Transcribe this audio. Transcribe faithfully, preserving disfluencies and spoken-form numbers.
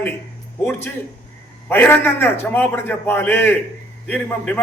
పూడ్చి బహిరంగంగా క్షమాపణ చెప్పాలి. దీనికి మేము డిమాండ్.